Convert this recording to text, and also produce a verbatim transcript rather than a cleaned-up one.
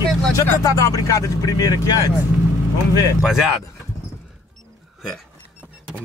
Deixa eu tentar dar uma brincada de primeira aqui antes. Vamos ver. Rapaziada. É. Vamos